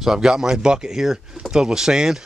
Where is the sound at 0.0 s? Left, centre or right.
Centre.